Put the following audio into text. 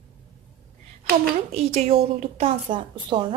Hamurum iyice yoğrulduktan sonra